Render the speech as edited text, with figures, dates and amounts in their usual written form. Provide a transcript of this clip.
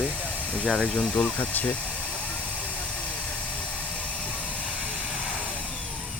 ওই যে আরেকজন দোল খাচ্ছে।